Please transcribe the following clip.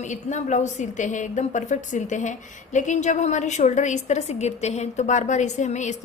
इतना ब्लाउज सिलते हैं, एकदम परफेक्ट सिलते हैं, लेकिन जब हमारे शोल्डर इस तरह से गिरते हैं तो बार बार इसे हमें इस